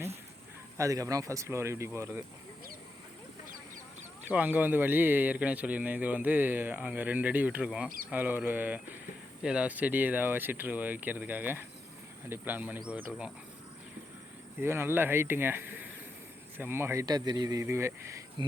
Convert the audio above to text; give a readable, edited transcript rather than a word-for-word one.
அதுக்கப்புறம் first floor இப்படி போகிறது. ஸோ அங்கே வந்து வழி ஏற்கனவே சொல்லியிருந்தேன். இது வந்து அங்கே 2 அடி விட்டுருக்கோம். அதில் ஒரு ஏதாவது செடி ஏதாவது வச்சுட்டு வைக்கிறதுக்காக அப்படி பிளான் பண்ணி போயிட்டுருக்கோம். இதுவே நல்ல ஹைட்டுங்க, செம்ம ஹைட்டாக தெரியுது இதுவே.